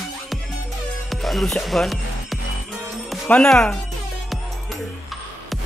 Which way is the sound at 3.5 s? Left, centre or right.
Centre.